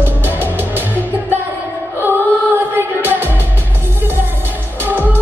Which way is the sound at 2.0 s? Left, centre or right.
Right.